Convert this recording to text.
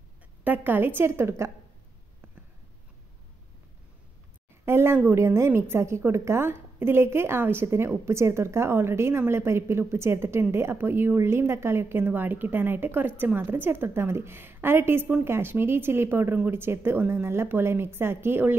തക്കാളി ചേർത്ത് കൊടുക്കുക. എല്ലാം കൂടി ഒന്ന് മിക്സാക്കി കൊടുക്കുക. ഇതിലേക്ക് ആവശ്യത്തിന് ഉപ്പ് ചേർത്ത് കൊടുക്കുക. ഓൾറെഡി നമ്മൾ പരിപ്പിൽ ഉപ്പ് ചേർത്തിട്ടുണ്ട്. അപ്പോൾ ഈ ഉള്ളിയും തക്കാളിയൊക്കെ ഒന്ന് വാടിക്കിട്ടാനായിട്ട് കുറച്ച് മാത്രം ചേർത്ത് കൊടുത്താൽ മതി. അര ടീസ്പൂൺ കാശ്മീരി ചില്ലി പൗഡറും കൂടി ചേർത്ത് ഒന്ന് നല്ല പോലെ മിക്സാക്കി ഉള്ളി.